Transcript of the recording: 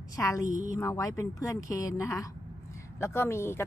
ชาลีมาไว้เป็นเพื่อนเคนนะคะ แล้วก็มีกระ